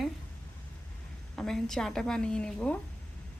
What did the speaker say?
আমি এখন চাটা বানিয়ে নেব।